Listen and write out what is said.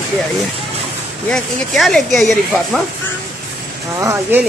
लेके आई है ये क्या लेके आई है फातिमा? हाँ, ये।